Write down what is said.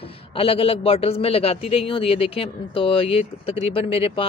अलग अलग बॉटल्स में लगाती रही हूँ। ये देखें तो ये तकरीबन मेरे पास।